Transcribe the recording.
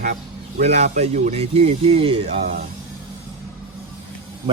ครับ เวลาไปอยู่ในที่ที่